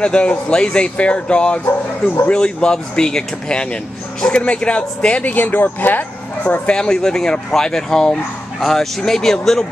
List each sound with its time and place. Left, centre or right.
0.0 s speech: left
5.3 s speech: left
6.4 s speech: left; by 9.7 s centre